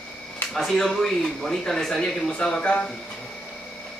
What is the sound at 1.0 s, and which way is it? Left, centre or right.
Speech, centre.